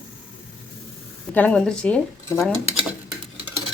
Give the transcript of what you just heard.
கிழங்கு வந்துருச்சு. இந்த பாருங்க.